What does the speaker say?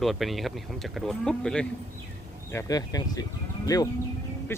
โดดไปนี่ครับนี่ผมจะกระโดดปุ๊บไปเลย แบบเด้อจังสิเร็ว คือ